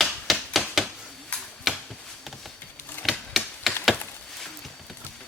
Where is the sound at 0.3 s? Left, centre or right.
Centre.